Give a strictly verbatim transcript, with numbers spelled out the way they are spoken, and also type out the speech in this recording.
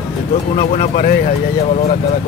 Estoy con una buena pareja y ella valora cada cosa.